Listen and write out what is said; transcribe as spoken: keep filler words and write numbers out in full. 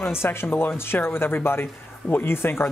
In the section below and share it with everybody what you think are